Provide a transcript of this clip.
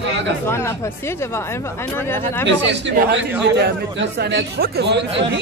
Was war denn da passiert? Da war einfach einer, der hat ihn einfach. Er hat ihn mit seiner Krücke.